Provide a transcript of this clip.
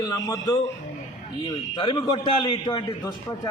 నమ్మొద్దు, ఈ తరిమి కొట్టాలి ఇటువంటి దుష్ప్రచారం.